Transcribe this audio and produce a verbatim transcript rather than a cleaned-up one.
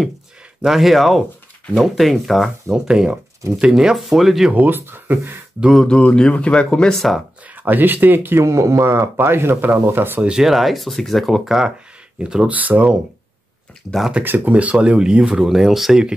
Na real, não tem, tá? Não tem, ó. Não tem nem a folha de rosto do, do livro que vai começar. A gente tem aqui uma, uma página para anotações gerais, se você quiser colocar introdução, data que você começou a ler o livro, né? Eu não sei o que.